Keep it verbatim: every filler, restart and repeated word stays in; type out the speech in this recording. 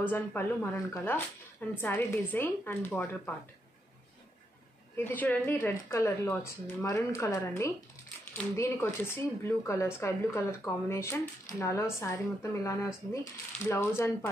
Blouse and పళ్ళు maroon colour and saree design and border part. ఇది చూడండి, red కలర్లో వచ్చింది, మరూన్ కలర్ అండి. అండ్ దీనికి వచ్చేసి blue colour, sky blue colour combination. And అలా శారీ మొత్తం ఇలానే వస్తుంది. Blouse and.